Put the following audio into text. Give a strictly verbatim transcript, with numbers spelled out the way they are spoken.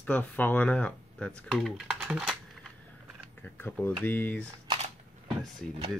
Stuff falling out. That's cool. Got a couple of these. Let's see, did it